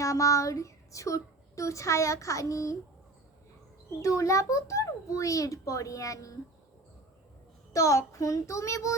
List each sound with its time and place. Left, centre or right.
0.0 s speech: left
4.0 s a child's voice: left
7.7 s speech: left